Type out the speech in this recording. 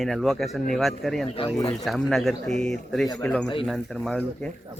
એના લોકેશનની વાત કરીએ ને તો એ જામનગરથી 30 કિલોમીટરના અંતરમાં આવેલું છે.